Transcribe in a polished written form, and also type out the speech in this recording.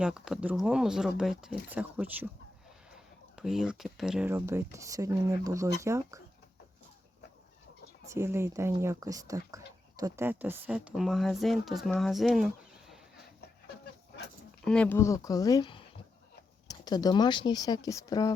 Як по-другому зробити. Я це хочу поїлки переробити. Сьогодні не було як. Цілий день якось так. То те, то се, то в магазин, то з магазину. Не було коли. То домашні всякі справи.